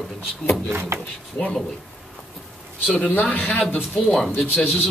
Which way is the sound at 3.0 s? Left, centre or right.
Left.